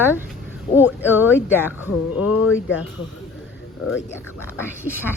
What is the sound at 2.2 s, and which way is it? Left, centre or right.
Speech, left.